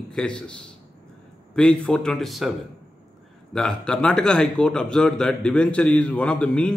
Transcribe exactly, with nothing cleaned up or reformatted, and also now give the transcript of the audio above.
Cases, page four twenty-seven. The Karnataka High Court observed that debenture is one of the means.